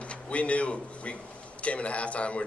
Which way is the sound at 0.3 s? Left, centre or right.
Left.